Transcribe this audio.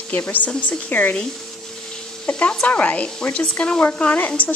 Give her some security. But that's all right. We're just going to work on it until